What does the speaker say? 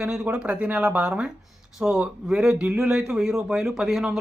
అనేది కూడా ప్రతి నెల భారమే. సో వేరే ఢిల్లీలో అయితే 1000 రూపాయలు, 1500.